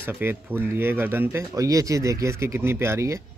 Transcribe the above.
सफ़ेद फूल लिए गर्दन पे। और ये चीज़ देखिए इसकी कितनी प्यारी है।